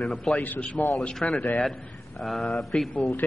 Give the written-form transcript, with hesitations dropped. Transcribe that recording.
In a place as small as Trinidad, people